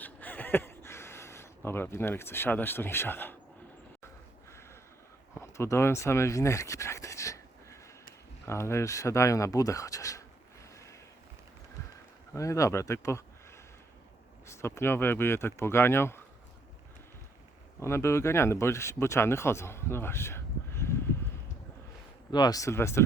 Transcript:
Dobra, winerek chce siadać, to nie siada. O, tu dołem same winerki praktycznie. Ale już siadają na budę chociaż. No i dobra, tak stopniowo jakby je tak poganiał. One były ganiane, bo bociany chodzą. Zobaczcie. Zobacz, Sylwester.